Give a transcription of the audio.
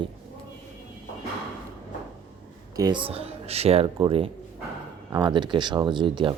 কে share করে আমাদেরকে সহযোগিতা।